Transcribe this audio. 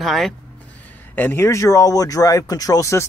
High. And here's your all-wheel drive control system.